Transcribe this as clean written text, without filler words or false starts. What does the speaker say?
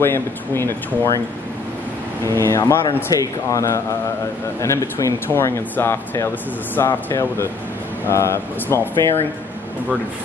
Way in between a touring and a modern take on an in-between touring and softail. This is a softail with a small fairing, inverted